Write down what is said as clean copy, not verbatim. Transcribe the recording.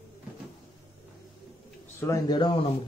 ஆக்சுவலாக இந்த இடம் நமக்கு.